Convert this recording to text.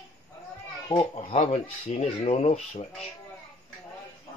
What I haven't seen is an on-off switch.